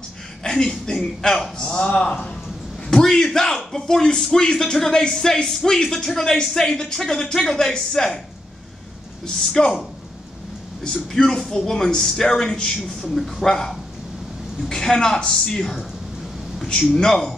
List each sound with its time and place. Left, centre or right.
0.4 s a man's voice: centre
1.9 s a man's voice: left
2.9 s a man's voice: centre
9.2 s a man's voice: centre
10.8 s a man's voice: centre
14.7 s a man's voice: centre
16.9 s a man's voice: centre